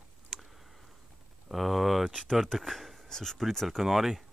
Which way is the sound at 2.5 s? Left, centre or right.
Centre.